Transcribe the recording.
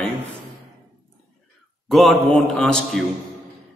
God won't ask you.